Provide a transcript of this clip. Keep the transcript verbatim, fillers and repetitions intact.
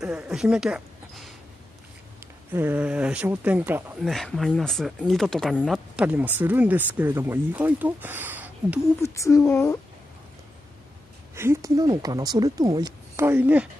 えー、愛媛県、えー、氷点下ね、マイナスにどとかになったりもするんですけれども、意外と動物は平気なのかな、それとも一回ね。